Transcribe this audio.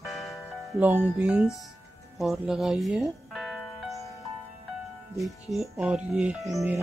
Long beans और लगाई है, देखिए। और ये है मेरा।